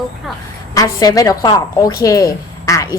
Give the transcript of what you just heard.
O'clock. At 7 o'clock. โอเค อ่ะ